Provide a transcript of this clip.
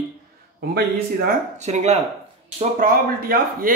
ரொம்ப ஈஸி தான், சரிங்களா? So probability of A.